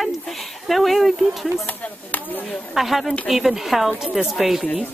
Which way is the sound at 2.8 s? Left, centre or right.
Centre.